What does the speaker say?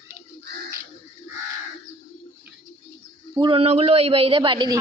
পুরোনোগুলো ওই বাড়িতে পাঠিয়ে দিচ্ছি।